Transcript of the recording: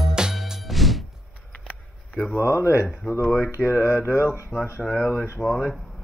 Good morning, another week here at Airedale. It's nice and early this morning.